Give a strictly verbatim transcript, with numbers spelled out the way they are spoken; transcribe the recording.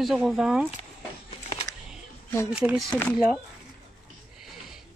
deux euros vingt. Donc vous avez celui-là.